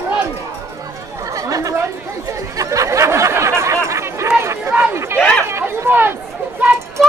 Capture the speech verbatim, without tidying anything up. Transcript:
Ready? Are you ready, Casey? Ready, you ready? Yeah! Are you ready? Set, go!